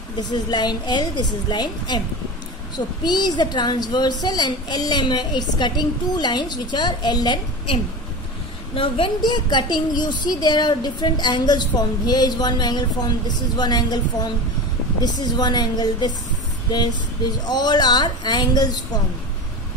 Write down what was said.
This is line L, this is line M. So P is the transversal and LM, it's cutting two lines which are L and M. Now when they are cutting, you see there are different angles formed. Here is one angle formed, this is one angle formed, this is one angle, this, all are angles formed.